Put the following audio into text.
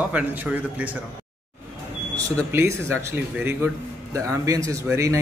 And I'll show you the place around. So the place is actually very good. The ambience is very nice.